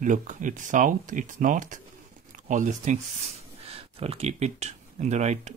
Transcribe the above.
Look, it's south, it's north, all these things. So I'll keep it in the right.